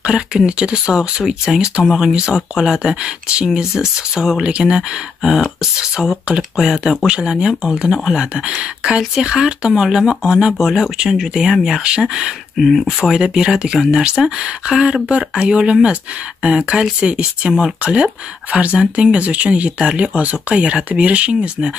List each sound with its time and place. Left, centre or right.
0.0 s speech: centre
12.5 s speech: centre
13.1 s speech: centre